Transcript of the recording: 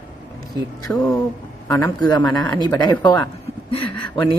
ขีดชุบ เอาน้ำเกลือมานะ อันนี้บ่ได้เพราะว่า วันนี้